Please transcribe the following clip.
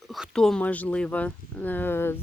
Хто, можливо,